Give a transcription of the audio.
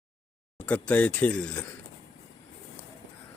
कलकत्ता येथील.